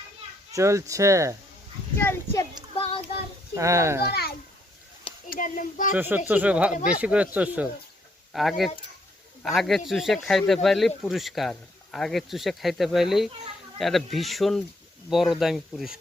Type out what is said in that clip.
চলছে। চলছে বাগার। হ্যাঁ। এটার নাম বাঘ। চোষো চোষো, বেশি করে চোষো। আগে আগে চুষে খাইতে পারলেই পুরস্কার। আগে চুষে খাইতে পারলেই একটা ভীষণ বড় দামি পুরস্কার।